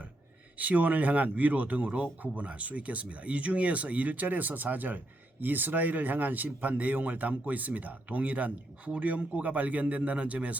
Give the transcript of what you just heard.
시온을 향한 위로 등으로 구분할 수 있겠습니다. 이 중에서 1절에서 4절 이스라엘을 향한 심판 내용을 담고 있습니다. 동일한 후렴구가 발견된다는 점에서.